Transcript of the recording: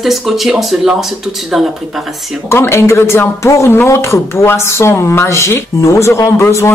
Restez scotchés, on se lance tout de suite dans la préparation. Comme ingrédient pour notre boisson magique, nous aurons besoin